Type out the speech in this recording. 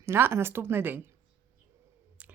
На наступний день.